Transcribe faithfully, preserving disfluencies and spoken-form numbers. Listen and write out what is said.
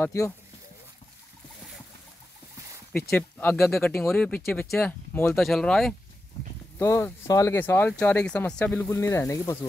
साथियों पीछे आगे आगे कटिंग हो रही है, पीछे पीछे मोलता चल रहा है। तो साल के साल चारे की समस्या बिल्कुल नहीं रहने की पशु।